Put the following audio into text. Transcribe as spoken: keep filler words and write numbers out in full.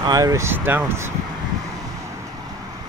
Irish Stout.